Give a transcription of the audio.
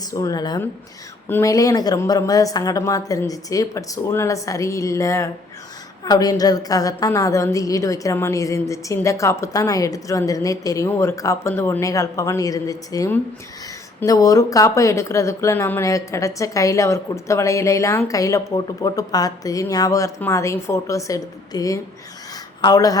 சூழ்நிலை உண்மையிலேயே எனக்கு ரொம்ப ரொம்ப சங்கடமாக தெரிஞ்சிச்சு. பட் சூழ்நிலை சரியில்லை அப்படின்றதுக்காகத்தான் நான் அதை வந்து ஈடு வைக்கிற மாதிரி இருந்துச்சு. இந்த காப்பு தான் நான் எடுத்துகிட்டு வந்திருந்தேன் தெரியும். ஒரு காப்பு வந்து 1.25 பவன் இருந்துச்சு. இந்த ஒரு காப்பை எடுக்கிறதுக்குள்ளே நம்ம கிடச்ச கையில் அவர் கொடுத்த வளையலையெல்லாம் கையில் போட்டு போட்டு பார்த்து ஞாபகார்த்தமாக அதையும் ஃபோட்டோஸ் எடுத்துகிட்டு அவ்வளோ.